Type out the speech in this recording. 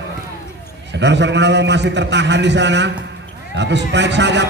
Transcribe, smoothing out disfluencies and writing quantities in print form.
Saudara-saudara masih tertahan di sana. Satu spike saja.